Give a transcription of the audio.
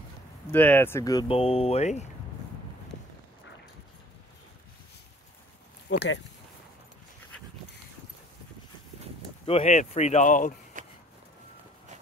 That's a good boy. Okay. Go ahead, free dog.